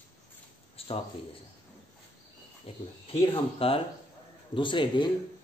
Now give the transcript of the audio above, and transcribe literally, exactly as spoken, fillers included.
Stop कीजिए sir, एक minute. फिर हम कल दूसरे दिन।